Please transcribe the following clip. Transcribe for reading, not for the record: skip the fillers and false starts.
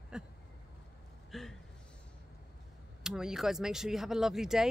Well, you guys make sure you have a lovely day.